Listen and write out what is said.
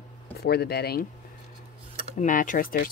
for the bedding. The mattress, there's